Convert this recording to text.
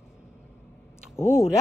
Ooh,